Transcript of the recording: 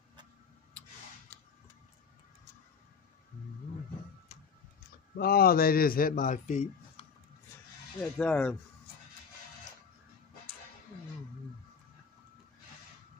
Oh, they just hit my feet. Right there.